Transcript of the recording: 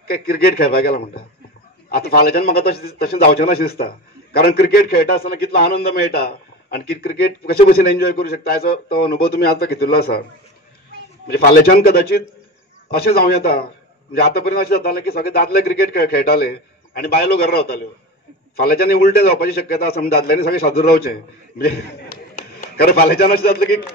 Cricket खेळपाक गेला म्हणटा. आतां फाल्यांच्यान म्हाका तशें जावचें ना अशें दिसता, कारण क्रिकेट खेळटा आसतना कितलो आनंद मेळटा आनी क्रिकेट कशे भशेन एन्जॉय करूं शकता हाचो तो अनुभव तुमी आतां घेतिल्लो आसा. म्हणजे फाल्यांच्यान कदाचीत अशें जावं येता, म्हणजे आतां पर्यंत अशें जातालें की सगळे दादले क्रिकेट खेळटाले आनी बायलो घरा रावताल्यो. फाल्यांच्यान उलटें जावपाची शक्यता आसा, म्हणजे दादल्यांनी सगळें सादूर रावचें, म्हणजे कारण फाल्यांच्यान अशें जातलें की.